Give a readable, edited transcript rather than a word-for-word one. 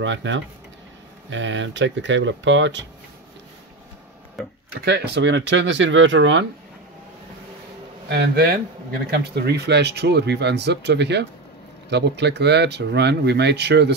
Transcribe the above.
Right now, and take the cable apart. Okay, so we're going to turn this inverter on, and then we're going to come to the reflash tool that we've unzipped over here. Double click that, run. We made sure this